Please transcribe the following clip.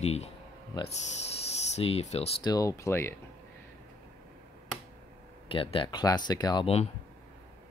Let's see if it'll still play it. Get that classic album.